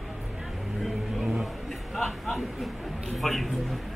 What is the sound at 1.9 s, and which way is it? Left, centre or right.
A man's voice, centre.